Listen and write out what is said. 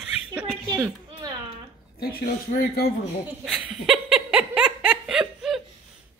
Give her a kiss. Aw. I think she looks very comfortable.